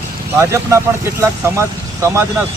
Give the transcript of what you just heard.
ભાજપના પણ કેટલાક સમાજના.